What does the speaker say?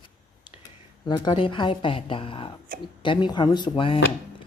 แล้วก็ได้ไพ่8ดาบ แกมีความรู้สึกว่า